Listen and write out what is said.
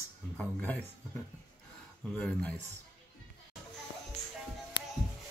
Now guys, very nice.